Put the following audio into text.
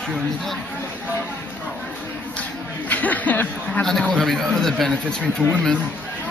During the day. And of course, I mean, other benefits, I mean, for women,